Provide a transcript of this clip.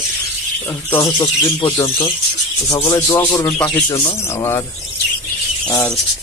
ততদিন পর্যন্ত। তো সকলে দোয়া করবেন পাখির জন্য আমার। আর।